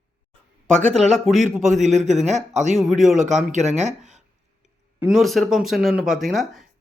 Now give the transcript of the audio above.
பக்கத்துலலாம் குடியிருப்பு பகுதியில் இருக்குதுங்க. அதையும் வீடியோவில் காமிக்கிறேங்க. இன்னொரு சிறப்பம்சம் என்னென்னு பார்த்தீங்கன்னா,